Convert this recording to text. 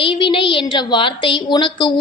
செய்வினை என்ற வார்த்தை உனக்கு.